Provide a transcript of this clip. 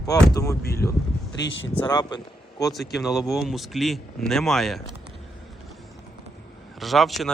По автомобілю тріщин, царапин, коциків на лобовому склі немає. Ржавчина.